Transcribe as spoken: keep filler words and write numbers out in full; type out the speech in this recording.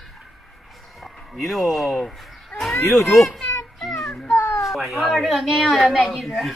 一六一六九。我这个绵羊要卖几只？